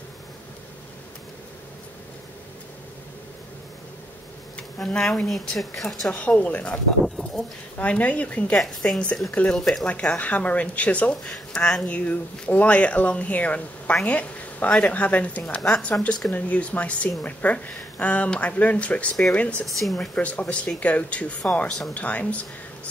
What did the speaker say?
And now we need to cut a hole in our buttonhole. Now I know you can get things that look a little bit like a hammer and chisel, and you lie it along here and bang it, but I don't have anything like that, so I'm just going to use my seam ripper. I've learned through experience that seam rippers obviously go too far sometimes.